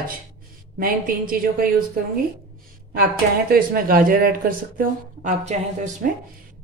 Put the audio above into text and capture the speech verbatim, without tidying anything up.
मैं इन तीन चीज़ों का यूज़ करूँगी। आप चाहें तो इसमें गाजर ऐड कर सकते हो, आप चाहें तो इसमें।